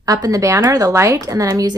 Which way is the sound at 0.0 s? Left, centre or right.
Right.